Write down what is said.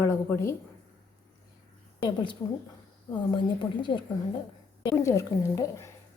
മുളക് പൊടി, table spoon മഞ്ഞൾപ്പൊടിയും ചേർക്കുന്നുണ്ട്.